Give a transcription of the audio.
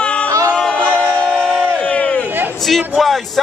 Ti bway.